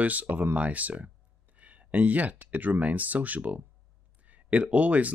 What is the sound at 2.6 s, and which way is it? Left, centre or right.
Speech, right.